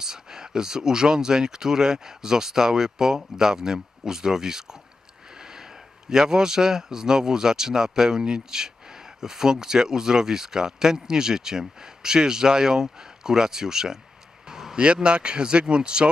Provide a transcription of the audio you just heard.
Z urządzeń, które zostały po dawnym uzdrowisku. Jaworze znowu zaczyna pełnić funkcję uzdrowiska, tętni życiem, przyjeżdżają kuracjusze. Jednak Zygmunt